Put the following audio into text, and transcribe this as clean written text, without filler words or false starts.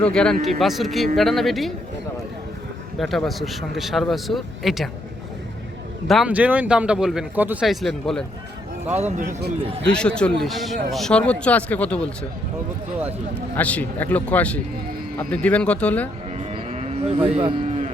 Guarantee. বাছুর কি বেটা না বেটি? বেটা বাছুর, সঙ্গে সার বাছুর। এটা দাম জেনুইন দামটা বলবেন, কত চাইছিলেন বলেন? 240। 240। সর্বোচ্চ আজকে কত বলছে? সর্বোচ্চ 80। 80, 1,80,000। আপনি দিবেন কত হলে? ওই ভাই।